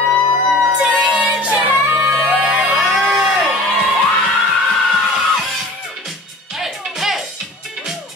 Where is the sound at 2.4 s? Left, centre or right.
Right.